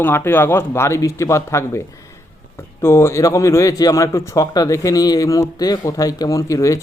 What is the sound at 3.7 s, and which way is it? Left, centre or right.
A man's voice, left.